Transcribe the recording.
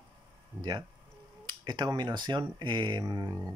¿Ya? Esta combinación